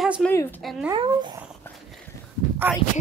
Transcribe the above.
Has moved, and now I can.